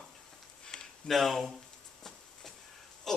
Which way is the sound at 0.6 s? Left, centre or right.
Centre.